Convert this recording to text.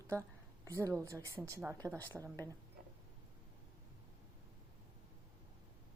Da güzel olacak sizin için arkadaşlarım benim.